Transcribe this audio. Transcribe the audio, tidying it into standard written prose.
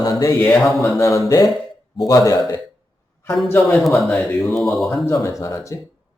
만나는데 얘하고 만나는데 뭐가 돼야 돼? 한 점에서 만나야 돼. 요 놈하고 한 점에서, 알았지?